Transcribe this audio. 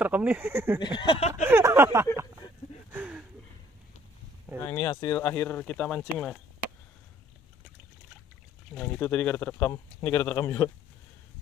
Terekam nih. Nah, ini hasil akhir kita mancing nah. Yang itu tadi kada terekam, ini kada terekam juga.